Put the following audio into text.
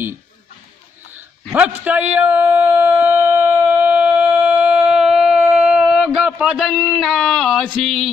భక్తయోగ పదన్నాసి.